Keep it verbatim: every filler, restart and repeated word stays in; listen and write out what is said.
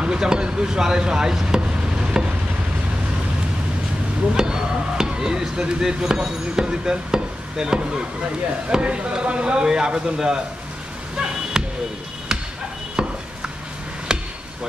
চামচ দুইশো আড়াইশো হাইস্ট। এই জিনিসটা যদি একটু প্রসেসিং করে দিতেন তাহলে সুন্দর হতো। এই আবেদনটা করে দিবেন।